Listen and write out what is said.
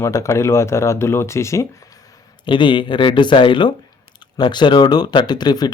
అనమాట. కడిల్ వాతారు హద్దులో వచ్చేసి ఇది రెడ్ సాయిలు, నక్ష రోడ్డు 33 ఫీట్.